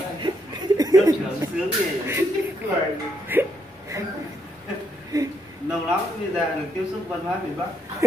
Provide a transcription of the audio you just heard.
Lớp trưởng sướng nhỉ. Cười. Lâu lắm bây giờ được tiếp xúc văn hóa miền Bắc.